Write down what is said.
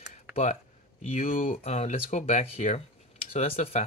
But you let's go back here. So that's the fast.